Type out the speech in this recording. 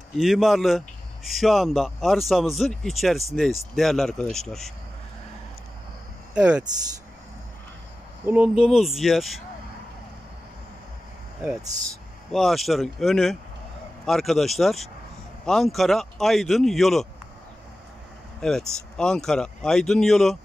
İmarlı. Şu anda arsamızın içerisindeyiz değerli arkadaşlar. Evet. Bulunduğumuz yer, evet, bu ağaçların önü arkadaşlar, Ankara Aydın yolu. Evet, Ankara Aydın yolu.